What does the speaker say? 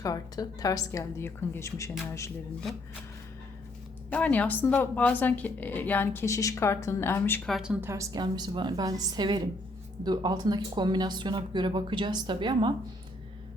Kartı ters geldi yakın geçmiş enerjilerinde. Yani aslında bazen yani keşiş kartının, ermiş kartının ters gelmesi ben severim. Altındaki kombinasyona göre bakacağız tabii ama.